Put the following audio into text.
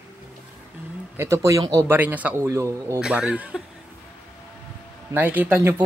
Ito po yung ovary niya sa ulo, ovary. Nakikita niyo po.